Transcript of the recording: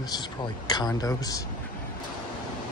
This is probably condos.